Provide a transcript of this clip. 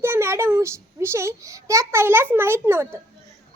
त्या मॅडम विषयी त्यात पहिलाच माहीत नव्हतं.